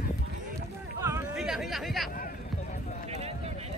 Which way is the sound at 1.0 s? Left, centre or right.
Centre.